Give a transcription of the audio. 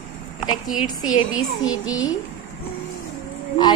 এটা kids ABCD। আর।